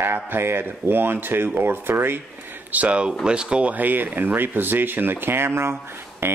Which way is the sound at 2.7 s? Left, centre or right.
Right.